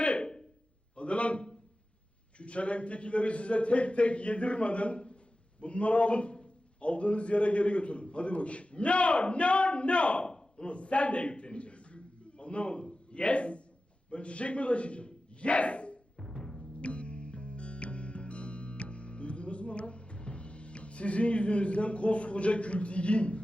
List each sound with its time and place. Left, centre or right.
0.0 s a sound: left
2.4 s a man's voice: left
10.3 s a sound: left
14.1 s speech: left
16.1 s timpani: left
16.8 s music: left